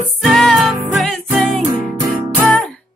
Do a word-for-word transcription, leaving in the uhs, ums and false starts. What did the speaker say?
It's everything, but.